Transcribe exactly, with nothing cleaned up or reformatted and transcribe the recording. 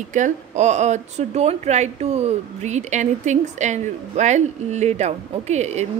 Or, uh, so don't try to read anything and while lay down, okay.